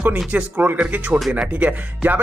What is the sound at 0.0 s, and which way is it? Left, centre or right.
Speech, right.